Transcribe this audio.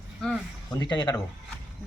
হুম। কোন দিকটাকে কাটবো?